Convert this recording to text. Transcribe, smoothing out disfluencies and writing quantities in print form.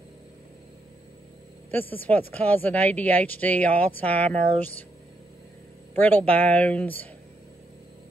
This is what's causing ADHD, Alzheimer's, brittle bones.